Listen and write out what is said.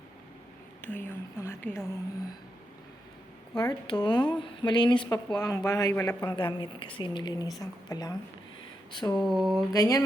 Ito yung pangatlong kwarto. Malinis pa po ang bahay, wala pang gamit kasi nilinisan ko pa lang. So, ganyan.